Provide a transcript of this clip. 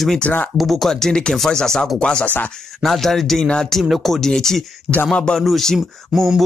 Tumi tena bobo kwanten de King Faisal saa akokɔ asasa na adane den na team no kɔ di n'akyi gyama ba no osim mombo.